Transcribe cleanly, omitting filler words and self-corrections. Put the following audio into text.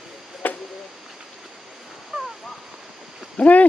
Okay.